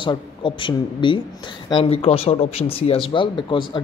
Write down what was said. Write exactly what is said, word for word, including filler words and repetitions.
Out option B and we cross out option C as well, because